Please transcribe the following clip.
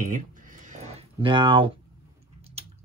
Now,